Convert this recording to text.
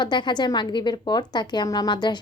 দেখা যায় মাগরিবের পর তাকে আমরা মাদ্রাসা।